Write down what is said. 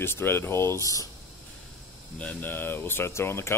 These threaded holes, and then we'll start throwing the cover.